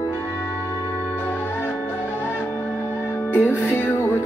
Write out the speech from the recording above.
If you would.